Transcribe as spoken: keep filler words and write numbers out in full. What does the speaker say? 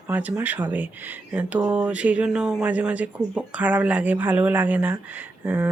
পাঁচ মাস হবে। তো সেই জন্য মাঝে মাঝে খুব খারাপ লাগে, ভালোও লাগে না।